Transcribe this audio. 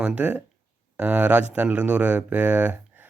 வந்து ராஜஸ்தான்லேருந்து ஒரு.